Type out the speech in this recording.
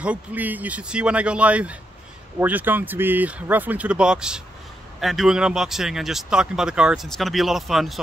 Hopefully you should see when I go live. We're just going to be ruffling through the box and doing an unboxing and just talking about the cards. And it's going to be a lot of fun. So.